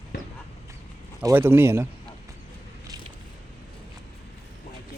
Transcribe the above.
เอาไว้ตรงนี้อะเนาะ